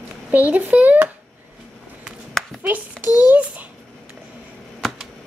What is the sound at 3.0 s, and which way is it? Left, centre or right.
Speech, left.